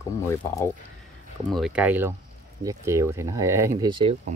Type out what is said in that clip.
Cũng 10 bộ, cũng 10 cây luôn. Giấc chiều thì nó hơi ế một tí xíu, còn.